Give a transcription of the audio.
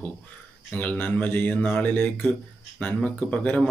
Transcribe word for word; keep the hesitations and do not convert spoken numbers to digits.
നിങ്ങൾ നന്മ ചെയ്യുന്ന ആളിലേക്ക് നന്മക്ക് പകരം.